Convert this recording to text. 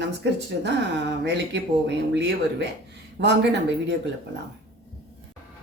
நமஸ்கரிச்சுட்டு தான் வேலைக்கே போவேன், உள்ளே வருவேன். வாங்க நம்ம வீடியோக்குள்ளே போகலாம்.